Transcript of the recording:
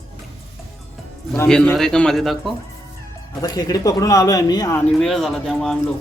हे नर आहे का माझे दाखव. आता खेकडे पकडून आलोय आम्ही आणि वेळ झाला, त्यामुळे आम्ही लवकर.